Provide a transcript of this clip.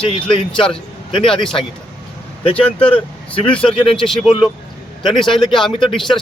इथले इन्चार्ज, त्यांनी आधी सांगितलं. त्याच्यानंतर सिव्हिल सर्जन यांच्याशी बोललो, त्यांनी सांगितलं की आम्ही तर डिस्चार्ज.